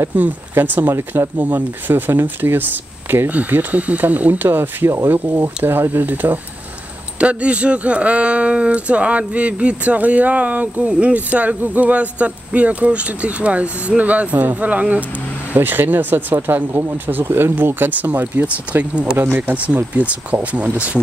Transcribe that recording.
Kneipen, ganz normale Kneipen, wo man für vernünftiges Geld ein Bier trinken kann, unter 4 Euro der halbe Liter? Das ist so eine Art wie Pizzeria. Gucken, ich soll gucken, was das Bier kostet. Ich weiß es nicht, was die verlangen. Weil ich renne ja seit 2 Tagen rum und versuche irgendwo ganz normal Bier zu trinken oder mir ganz normal Bier zu kaufen und das funktioniert.